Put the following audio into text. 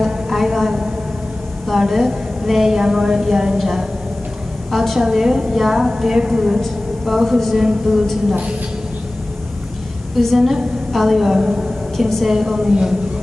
Yaylalarda ve yağmur yağınca. Alçalır ya bir bulut o hüzün bulutunda. Uzanıp ağlıyor, kimse olmuyor.